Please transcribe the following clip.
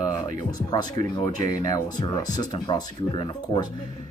was prosecuting OJ, and that was her assistant prosecutor. And of course,